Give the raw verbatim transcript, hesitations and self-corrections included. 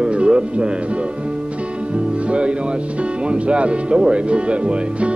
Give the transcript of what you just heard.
Having a rough time, don't Well, you know, that's one side of the story goes that way.